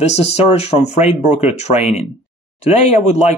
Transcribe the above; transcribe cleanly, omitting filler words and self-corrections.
This is Serge from FreightBroker Training. Today I would like